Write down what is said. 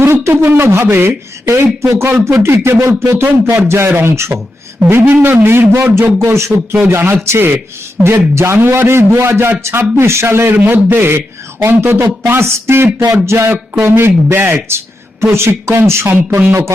গুরুত্বপূর্ণভাবে এই প্রকল্পটি কেবল প্রথম পর্যায়ের অংশ। বিভিন্ন নির্ভরযোগ্য সূত্র জানাচ্ছে যে জানুয়ারি 2026 সালের মধ্যে অন্তত 5টি পর্যায়ক্রমিক ব্যাচ প্রশিক্ষণ সম্পন্ন।